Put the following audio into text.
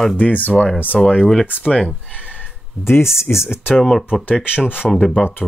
Are these wires? So I will explain. This is a thermal protection from the battery.